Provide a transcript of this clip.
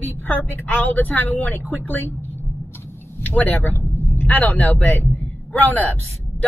Be perfect all the time and want it quickly. Whatever. I don't know, but grown-ups,